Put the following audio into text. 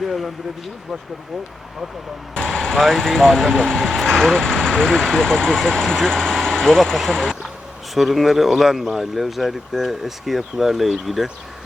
Değerlendirebiliriz başkanım. O park alanı. Mahalleyi Orası öyle bir şey yapabilirsek çünkü yola taşamayız. Sorunları olan mahalle, özellikle eski yapılarla ilgili.